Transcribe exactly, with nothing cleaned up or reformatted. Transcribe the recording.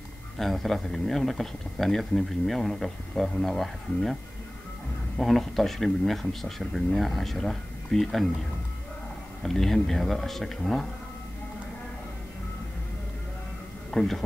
ثلاثة بالمئة، هناك الخطة الثانية اثنين بالمئة، وهناك الخطة هنا واحد بالمئة، وهنا خطة عشرين بالمئة، خمسة عشر بالمئة، عشرة بالمئة، اللي هن بهذا الشكل هنا. كل.